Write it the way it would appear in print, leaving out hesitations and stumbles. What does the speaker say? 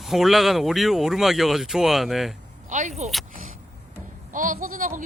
올라가는 오르막이어가지고 좋아하네. 아이고. 아, 서준아 거기.